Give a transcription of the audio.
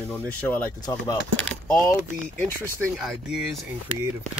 And on this show, I like to talk about all the interesting ideas and creative